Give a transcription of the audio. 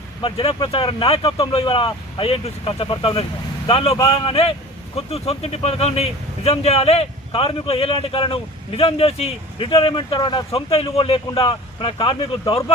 మరి జనక్ ప్రసాద్ గారి నాయకత్వంలో ఇవాళ ఐఎన్టీయూసీ కష్టపడతా ఉన్నది. దానిలో భాగంగానే కొత్త సొంతింటి పథకాన్ని నిజం చేయాలి, కార్మికులు ఎలాంటి కలను నిజం చేసి రిటైర్మెంట్ తర్వాత సొంత ఇల్లు కూడా లేకుండా మన కార్మికులు.